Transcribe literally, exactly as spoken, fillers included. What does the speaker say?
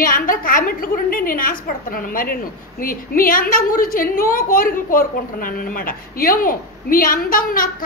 మీ అందరి కామెంట్ల గురించి నేను ఆశపడుతున్నాను. మరి మీ మీ అందం గురించి ఎన్నో కోరికలు కోరుకుంటున్నాను అనమాట. ఏమో మీ అందం నాకు.